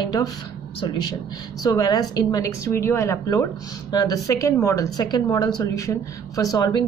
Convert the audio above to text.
Of solution. So whereas in my next video I'll upload the second model solution for solving.